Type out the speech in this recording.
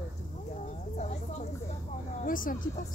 Ouais, c'est un petit peu.